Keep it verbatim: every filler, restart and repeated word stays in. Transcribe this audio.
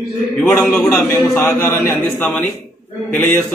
ఇవ్వడంలో కూడా మేము సహకారాన్ని అందిస్తామని తెలియజేస్తున్నాం.